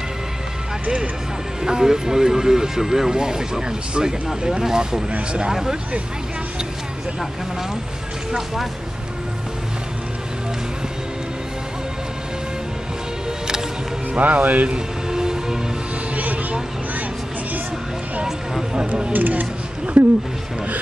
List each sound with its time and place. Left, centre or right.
1.6 s speech: centre
5.1 s speech: right
5.5 s speech: centre
8.3 s speech: centre
14.1 s speech: right
15.0 s music: centre
19.1 s speech: right
20.0 s speech: right